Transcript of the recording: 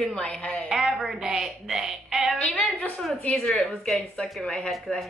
In my head. Every day, day, every. Even just from the teaser, it was getting stuck in my head because I